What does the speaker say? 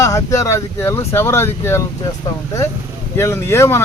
హత్య రాజకీయాలు, శవ రాజకీయాలు చేస్తూ ఉంటే వీళ్ళని ఏమన